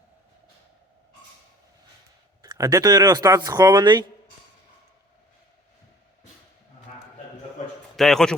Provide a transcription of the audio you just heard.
А де той реостат схований? Ага, так вже хочеш. Та я хочу.